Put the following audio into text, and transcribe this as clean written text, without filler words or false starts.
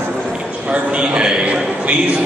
HRPA, please.